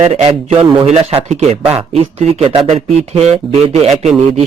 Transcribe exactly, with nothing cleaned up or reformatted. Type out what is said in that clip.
একজন মহিলা সাথীকে বা স্ত্রীকে তাদের পিঠে বেঁধে একটি নির্দিষ্ট।